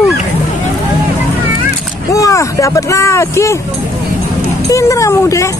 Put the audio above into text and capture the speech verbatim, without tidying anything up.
Wah, dapat lagi. Pinter kamu, Dek.